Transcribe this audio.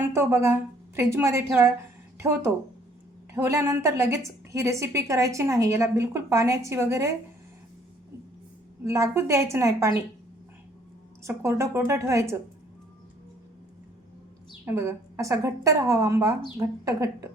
तो बघा, फ्रीजमध्ये ठेवतो. ठेवल्यानंतर लगेच ही रेसिपी करायची नाही. याला बिलकुल पाण्याची वगैरे लागूच द्यायचं नाही पाणी. असं कोरडं कोरडं ठेवायचं. हे बघा, असा घट्ट राहावा आंबा, घट्ट घट्ट.